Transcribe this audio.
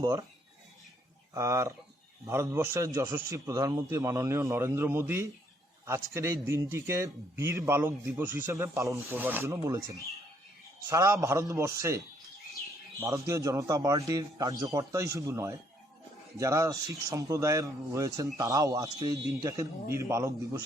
আর ভারতবর্ষের যশস্বী প্রধানমন্ত্রী মাননীয় নরেন্দ্র মোদী আজকের এই দিনটিকে বীর বালক দিবস হিসেবে পালন করবার জন্য বলেছেন। সারা ভারতবর্ষে ভারতীয় জনতা পার্টির কার্যকর্তাই শুধু নয়, যারা শিখ সম্প্রদায়ের রয়েছেন তারাও আজকের এই দিনটাকে বীর বালক দিবস।